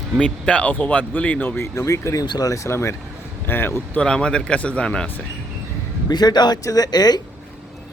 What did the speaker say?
মিথ্যা অপবাদগুলি নবী করিম সাল্লাল্লাহু আলাইহি সাল্লামের উত্তর আমাদের কাছে জানা আছে। বিষয়টা হচ্ছে যে এই।